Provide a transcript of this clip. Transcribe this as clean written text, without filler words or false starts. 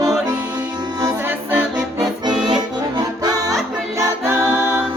Звеселити світ, коляда, коляда.